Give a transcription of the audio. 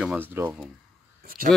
Ma zdrową.